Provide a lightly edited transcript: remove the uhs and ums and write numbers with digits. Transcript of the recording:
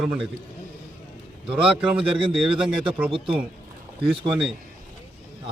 ఇది దురాక్రమణ జరిగింది. ఏ విధంగా అయితే ప్రభుత్వం తీసుకొని